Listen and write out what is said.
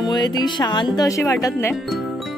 त्यामुळे ती शांत अशी वाटत नाही.